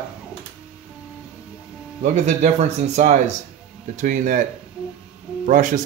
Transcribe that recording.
Look at the difference in size between that brushless